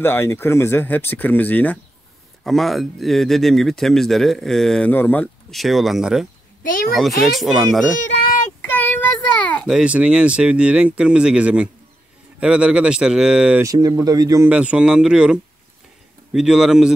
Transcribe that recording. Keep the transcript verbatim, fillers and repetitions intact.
De aynı kırmızı. Hepsi kırmızı yine. Ama e, dediğim gibi temizleri, e, normal şey olanları, Dayımın halı flex olanları. Renk kırmızı. Dayısının en sevdiği renk kırmızı kızımın. Evet arkadaşlar, e, şimdi burada videomu ben sonlandırıyorum. Videolarımızı